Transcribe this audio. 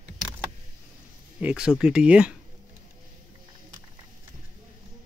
एक सॉकेट ये।